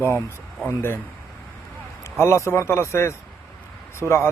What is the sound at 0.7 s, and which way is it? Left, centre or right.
Speech, left.